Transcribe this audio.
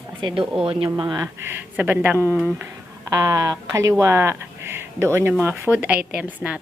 Kasi doon yung mga sa bandang kaliwa, doon yung mga food items natin.